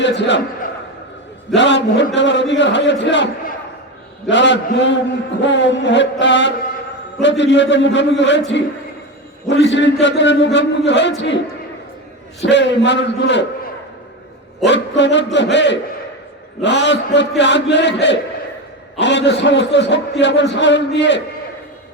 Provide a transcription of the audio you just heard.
হারিয়েছিলাম, যারা ভোট দেওয়ার অধিকার হারিয়েছিলাম, যারা গুম, খুন, হত্যার প্রতিনিয়ত মুখোমুখি হয়েছি, পুলিশের নির্যাতনের মুখোমুখি হয়েছি, সেই মানুষগুলো ঐক্যবদ্ধ হয়ে রাজপথকে আগলে রেখে আমাদের সমস্ত শক্তি এবং সাহস দিয়ে।